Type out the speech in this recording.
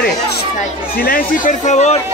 Silenci, per favor.